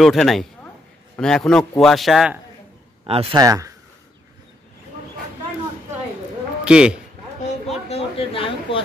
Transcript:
ওঠে নাই, মানে এখনো কুয়াশা আর ছায়া। কে?